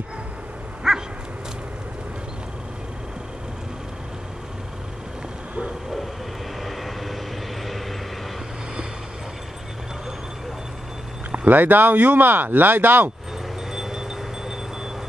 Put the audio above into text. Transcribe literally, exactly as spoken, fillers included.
Lie down, Yuma. Lie down.